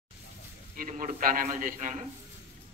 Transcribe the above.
ఇది 3 ప్రాణాయామాలు చేసినాము.